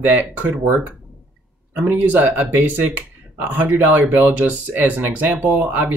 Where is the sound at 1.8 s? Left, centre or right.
Centre.